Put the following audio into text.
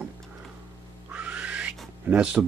And that's the